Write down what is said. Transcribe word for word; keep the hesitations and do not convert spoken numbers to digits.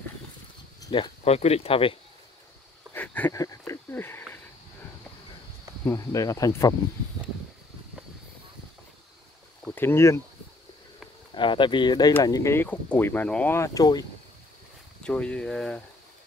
Được, thôi quyết định tha về. Đây là thành phẩm của thiên nhiên. À, tại vì đây là những cái khúc củi mà nó trôi trôi.